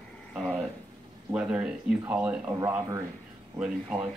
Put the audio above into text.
Whether you call it a robbery, whether you call it